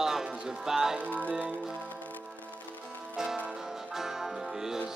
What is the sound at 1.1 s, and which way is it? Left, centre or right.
Music, left.